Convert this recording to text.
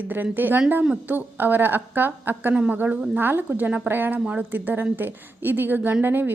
ಇದ್ರಂತೆ. ಗಂಡ ಮತ್ತು ಅವರ ಅಕ್ಕ, ಅಕ್ಕನ ಮಗಳು 4 ಜನ ಪ್ರಯಾಣ ಮಾಡುತ್ತಿದ್ದರಂತೆ. ಇದೀಗ ಗಂಡನೇ.